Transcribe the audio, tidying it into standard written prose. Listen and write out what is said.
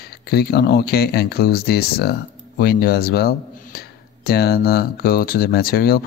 Click on OK and close this window as well. Then go to the material.